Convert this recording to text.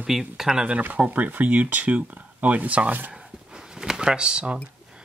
Be kind of inappropriate for YouTube. Oh wait, it's on. Press on.